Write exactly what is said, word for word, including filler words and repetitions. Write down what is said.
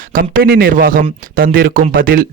Company நிர்வாகம் தந்திருக்கும் பதில்.